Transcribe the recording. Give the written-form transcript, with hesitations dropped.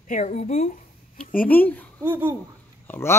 Pear ubu. Ubu? Ubu. All right.